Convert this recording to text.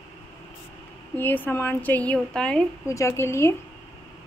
ये सामान चाहिए होता है पूजा के लिए।